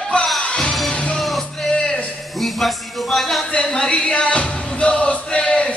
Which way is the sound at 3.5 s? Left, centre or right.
Centre.